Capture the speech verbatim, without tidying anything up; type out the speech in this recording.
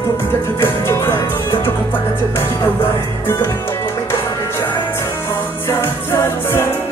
พวกนี้เธอเกิดไม่ใช่ใครยังจบของฝันและเธอไม่คิดอะไรอยู่กับผิดหวังเพราะไม่ตรงในใจ เธอมองเธอเธอต้องสน